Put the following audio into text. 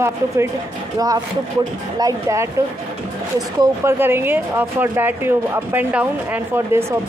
Have to fit, you have to put like that. इसको ऊपर करेंगे और for that you up and down and for this.